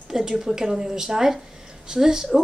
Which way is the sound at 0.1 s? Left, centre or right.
Centre.